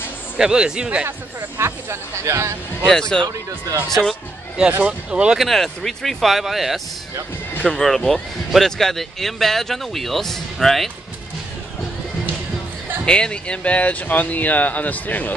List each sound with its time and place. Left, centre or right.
0.4 s speech: centre
1.6 s speech: right
2.9 s speech: centre
3.3 s speech: right
4.6 s speech: right
5.4 s speech: centre
13.0 s speech: centre